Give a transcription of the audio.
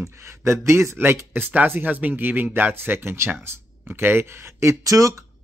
That this, like, Stassi has been giving that second chance, okay? It took